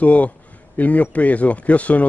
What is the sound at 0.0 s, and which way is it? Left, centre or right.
Speech, left.